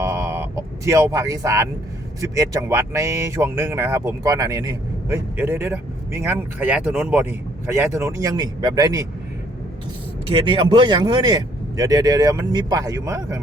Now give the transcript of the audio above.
เที่ยวภาคอีสาน 11 จังหวัดในช่วงหนึ่งนะครับผมก่อนหน้านี้นี่เฮ้ยเดี๋ยวเดี๋ยวเดี๋ยวมีงานขยายถนนบ่นี่ขยายถนนอีหยังนี่แบบใดนี่ เขตนี้อำเภอหยังเฮ้ยนี่เดี๋ยวเดี๋ยวเดี๋ยวมันมีป้ายอยู่มั้งข้าง